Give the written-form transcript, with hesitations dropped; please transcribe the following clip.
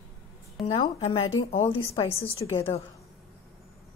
And now I'm adding all these spices together.